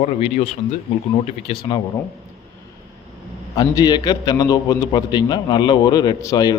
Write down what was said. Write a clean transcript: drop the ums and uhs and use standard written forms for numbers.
போடுற வீடியோஸ் வந்து உங்களுக்கு நோட்டிஃபிகேஷனாக வரும். 5 ஏக்கர் தென்னந்தோப்பு வந்து பார்த்துட்டிங்கன்னா நல்ல ஒரு ரெட் சாயில்.